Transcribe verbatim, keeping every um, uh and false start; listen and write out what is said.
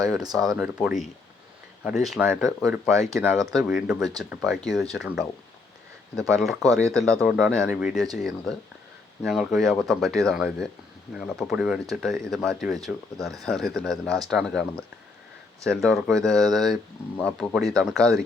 ഒരു സാധനം, ഒരു പൊടി അഡീഷണലായിട്ട് ഒരു പാക്കിനകത്ത് വീണ്ടും വെച്ചിട്ട് പാക്ക് ചെയ്ത് വെച്ചിട്ടുണ്ടാവും. ഇത് പലർക്കും അറിയത്തില്ലാത്തതുകൊണ്ടാണ് ഞാൻ ഈ വീഡിയോ ചെയ്യുന്നത്. ഞങ്ങൾക്ക് ഈ അബദ്ധം പറ്റിയതാണ് ഇത്. ഞങ്ങൾ അപ്പപ്പൊടി മേടിച്ചിട്ട് ഇത് മാറ്റി വെച്ചു. ഇത് അറിയത്തില്ല, ഇത് ലാസ്റ്റാണ് കാണുന്നത്. ചിലർക്കും ഇത് അപ്പപ്പൊടി തണുക്കാതിരിക്കാൻ.